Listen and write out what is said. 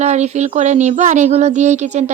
Refill করে নিব। আর এগুলো দিয়েই কিচেনটা।